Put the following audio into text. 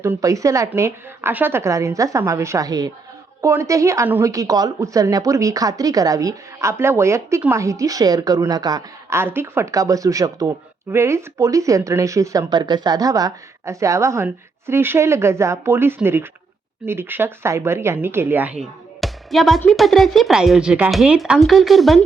पैसे लाटणे अशा तक्रारींचा समावेश आहे. कोणतेही अनोळखी कॉल उचलण्यापूर्वी खात्री करावी. आपल्या वैयक्तिक माहिती शेअर करू नका, आर्थिक फटका बसू शकतो. वेळीच पोलीस यंत्रणेशी संपर्क साधावा, असे आवाहन श्रीशैल गजा, पोलीस निरीक्षक सायबर यांनी केले आहे. या बातमीपत्राचे प्रायोजक आहेत अंकलकर.